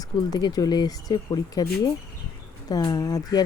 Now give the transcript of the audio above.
School থেকে চলে এসছে পরীক্ষা দিয়ে। তা আজকে আর।